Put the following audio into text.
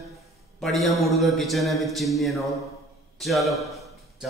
बढ़िया modular kitchen है with chimney and all. चलो।